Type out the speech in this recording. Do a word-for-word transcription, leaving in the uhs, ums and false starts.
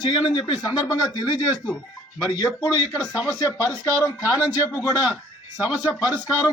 చేయనని చెప్పి సందర్భంగా తెలియజేస్తూ, మరి ఎప్పుడు ఇక్కడ సమస్య పరిష్కారం కానని చెప్పి కూడా సమస్య పరిష్కారం.